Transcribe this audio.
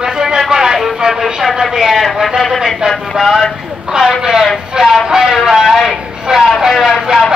我现在过来 information 这边，我在这边等你们，快点，小配位，小配位，小。